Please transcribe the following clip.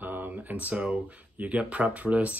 And so you get prepped for this.